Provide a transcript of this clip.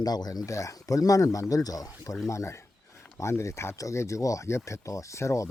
한다고 했는데 벌마늘 만들죠. 벌마늘. 마늘이 다 쪼개지고 옆에 또 새로.